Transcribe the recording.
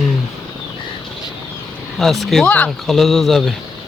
আজকে কলেজও যাবে।